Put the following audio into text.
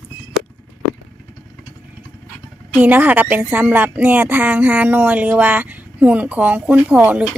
นี่นะคะก็เป็นสำหรับแนวทางฮานอยหรือว่าหุ่นของคุณพ่อลึก